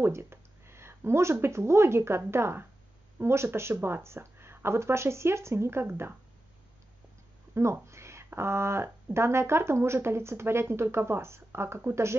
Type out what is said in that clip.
Может быть, логика, да, может ошибаться, а вот ваше сердце никогда. Но данная карта может олицетворять не только вас, а какую-то